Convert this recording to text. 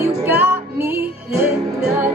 You got me hypnotized.